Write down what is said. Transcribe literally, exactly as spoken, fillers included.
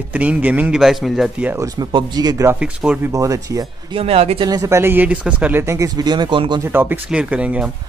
बेहतरीन gaming device मिल जाती है और इसमें पबजी के ग्राफिक्स सपोर्ट भी बहुत अच्छी है। वीडियो में आगे चलने से पहले ये डिस्कस कर लेते हैं कि इस वीडियो में कौन कौन से टॉपिक्स क्लियर करेंगे हम।